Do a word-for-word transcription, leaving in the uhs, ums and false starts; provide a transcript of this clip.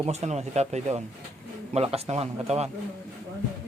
Kumusta naman si tatay doon? Malakas naman ang katawan. Ano,